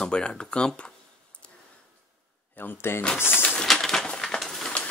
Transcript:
São Bernardo do Campo. É um tênis.